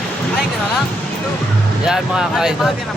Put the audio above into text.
Ay, ka na lang. Ito. Yan mga ka-idol.